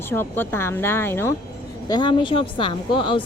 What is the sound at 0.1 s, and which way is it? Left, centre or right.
A woman's voice, centre.